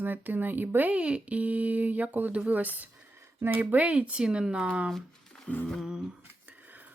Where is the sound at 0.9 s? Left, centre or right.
Centre.